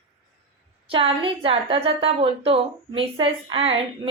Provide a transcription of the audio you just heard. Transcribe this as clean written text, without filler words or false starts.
Charlie जाता जाता बोलतो, मिसेस अँड.